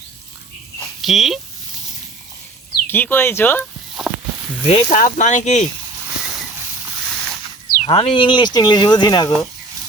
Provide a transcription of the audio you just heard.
কি কি কয়েছো? Break up মানে কি? আমি ইংলিশ টিংলিশ বুঝি না গো।